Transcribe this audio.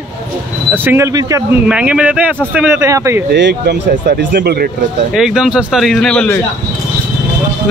Single piece क्या महंगे में देते हैं या सस्ते में देते हैं यहाँ पे? ये एकदम सस्ता, रीजनेबल रेट रहता है, एकदम सस्ता, रीजनेबल रेट।